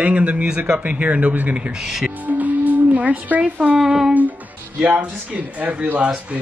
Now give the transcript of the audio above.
Banging the music up in here and nobody's going to hear shit. More spray foam. Yeah, I'm just getting every last bit.